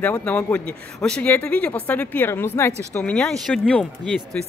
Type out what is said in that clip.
Да, вот новогодний. В общем, я это видео поставлю первым. Но знаете, что у меня еще днем есть. То есть